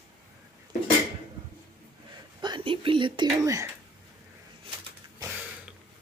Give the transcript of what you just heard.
पानी पी लेती हूँ मैं।